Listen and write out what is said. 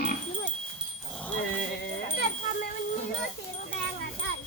แต่ทำไมมันมีลวดสีแดงอ่ะใช่